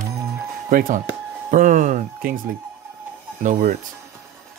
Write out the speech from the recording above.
Great Taunt. Burn! Kingsley. No words.